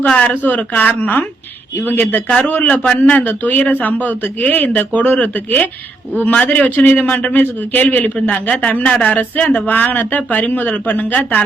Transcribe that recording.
அரசு ஒரு காரணம். இவங்க இந்த கரூர்ல பண்ண அந்த துயர சம்பவத்துக்கு, இந்த கொடூரத்துக்கு மதுரை உச்சநீதிமன்றமே கேள்வி எழுப்பியிருந்தாங்க. தமிழ்நாடு அரசு அந்த வாகனத்தை பறிமுதல் பண்ணுங்க,